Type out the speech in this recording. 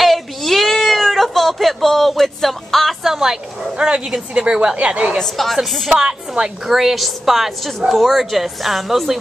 A beautiful pit bull with some awesome, like, I don't know if you can see them very well. Yeah, there you go. Spots. Some spots, some like grayish spots, just gorgeous. Mostly